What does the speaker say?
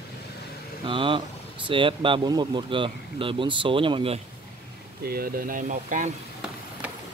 Đó, CS3411G đời 4 số nha mọi người. Thì đời này màu cam.